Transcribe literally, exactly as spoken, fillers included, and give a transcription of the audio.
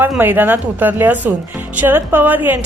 मैदानात उतरले असून शरद पवार यांच्या.